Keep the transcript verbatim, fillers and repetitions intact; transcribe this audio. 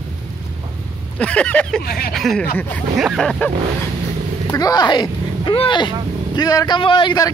Tunggu, ay. Tunggu, ay. Kita rekam, boy, kita rekam.